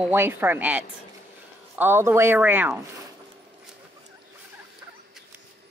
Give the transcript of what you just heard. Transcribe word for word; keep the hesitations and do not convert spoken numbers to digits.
Away from it. All the way around.